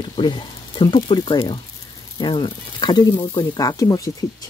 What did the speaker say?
듬뿍 뿌릴 거예요. 그냥 가족이 먹을 거니까 아낌없이.